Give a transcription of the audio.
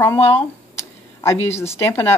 Cromwell. I've used the Stampin' Up!